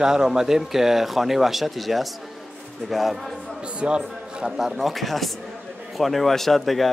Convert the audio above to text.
شهر آمدیم که خانه وحشت اینجا است دیگه، بسیار خطرناک است خانه وحشت دیگه.